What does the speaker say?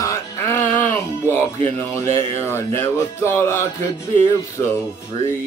I'm walking on the air. I never thought I could feel so free.